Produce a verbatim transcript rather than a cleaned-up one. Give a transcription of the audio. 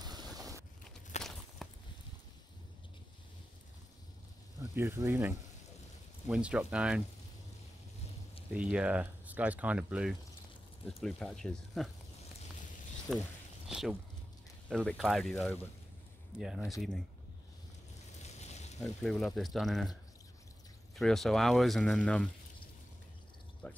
A beautiful evening. Wind's dropped down. The uh, sky's kind of blue. There's blue patches. Still, still a little bit cloudy though, but yeah, nice evening. Hopefully we'll have this done in a three or so hours, and then um, back.